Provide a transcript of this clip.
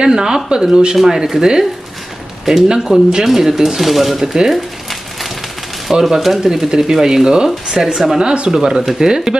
40 நிமிஷமாக இருக்குது. இன்னும் கொஞ்சம் இருக்குது சுடு வர்றதுக்கு. ஒரு பக்கம் திருப்பி திருப்பி வையுங்கோ, சரி சமனா சுடு வர்றதுக்கு. இப்போ